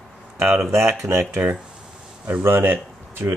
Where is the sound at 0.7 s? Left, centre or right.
Right.